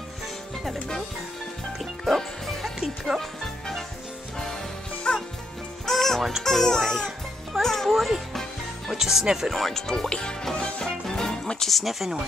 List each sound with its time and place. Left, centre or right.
2.0 s music: centre
5.1 s music: left
5.9 s music: centre
6.4 s speech: centre
7.6 s music: centre
7.9 s speech: centre
8.3 s music: centre
8.9 s speech: centre
9.5 s speech: centre; by 10.3 s left
10.4 s music: centre
11.7 s speech: centre